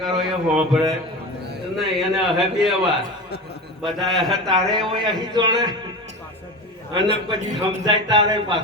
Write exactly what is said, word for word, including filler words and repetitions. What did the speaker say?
કરો એ હોંભળે નહીં. અને હવે બે વાર બધા હે તારે હોય અહીં જોણે અને પછી સમજાય તારે પાછું.